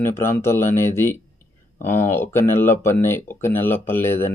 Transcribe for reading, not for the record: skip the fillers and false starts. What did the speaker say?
కొన్ని ప్రాంతాల్లో అనేది ఒక నెల పన్నాయి, ఒక నెల పడలేదని.